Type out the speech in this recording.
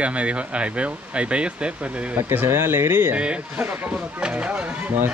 Me dijo, ahí ve usted, pues le digo. Para que se vea alegría. Sí. No,